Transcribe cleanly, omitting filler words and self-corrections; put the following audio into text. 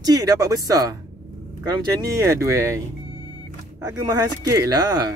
Kecil dapat besar. Kalau macam ni, aduh eh. Harga mahal sikit lah.